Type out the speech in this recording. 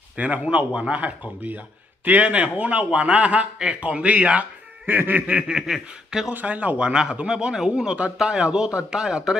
Tienes una guanaja escondida. Tienes una guanaja escondida. ¿Qué cosa es la guanaja? Tú me pones uno, tal talla, dos, tal talla, tres.